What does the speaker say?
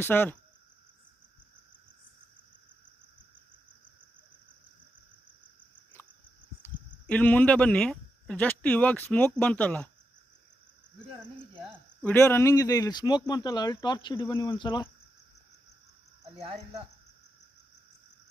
Sir. ಇಲ್ಲಿ ಮುಂದೆ ಬನ್ನಿ. ಜಸ್ಟ್ ಇವಾಗ ಸ್ಮೋಕ್ ಬಂತಲ್ಲ, ವಿಡಿಯೋ ರನ್ನಿಂಗ್ ಇದೆ. ಇಲ್ಲಿ ಸ್ಮೋಕ್ ಬಂತಲ್ಲ, ಅಲ್ಲಿ ಟಾರ್ಚ್ ಹಿಡಿ ಬನ್ನಿ ಒಂದ್ಸಲ. ಅಲ್ಲಿ ಯಾರಿಲ್ಲ.